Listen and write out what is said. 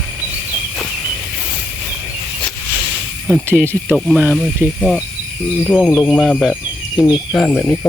บางทีที่ตกมาบางทีก็ร่วงลงมาแบบที่มีก้านแบบนี้ก็